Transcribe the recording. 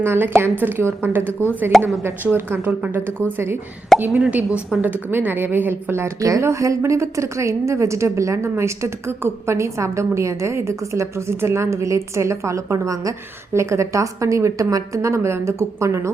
அதனால cancer cure பண்ணுறதுக்கும் சரி, நம்ம blood sugar control பண்ணுறதுக்கும் சரி, இம்யூனிட்டி பூஸ்ட் பண்ணுறதுக்குமே நிறையவே ஹெல்ப்ஃபுல்லாக இருக்குது. இவ்வளோ ஹெல்த் பெனிஃபிட்ஸ் இருக்கிற இந்த வெஜிடபிளை நம்ம இஷ்டத்துக்கு குக் பண்ணி சாப்பிட முடியாது. இதுக்கு சில ப்ரொசீஜர்லாம் அந்த வில்லேஜ் ஸ்டைலில் ஃபாலோ பண்ணுவாங்க. லைக் அதை டாஸ் பண்ணி விட்டு மட்டும்தான் நம்ம வந்து குக் பண்ணணும்.